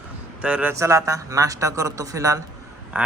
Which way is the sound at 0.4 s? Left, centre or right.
Centre.